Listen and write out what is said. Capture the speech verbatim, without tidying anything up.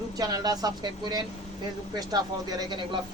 চ্যানেলটা সাবস্ক্রাইব করেন, ফেসবুক পেজটা ফলো দিয়ে রাখেন। এগুলো।